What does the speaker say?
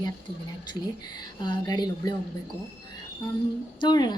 ಆಗ್ತಿದ್ದೀನಿ. Actually ಗಾಡೀಲಿ ಒಬ್ಬಳೇ ಹೋಗಬೇಕು, ನೋಡೋಣ.